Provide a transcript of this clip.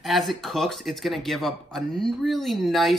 As it cooks, it's gonna give up a really nice